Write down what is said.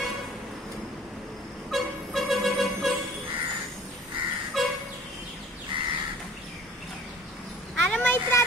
अरे मैत्रा.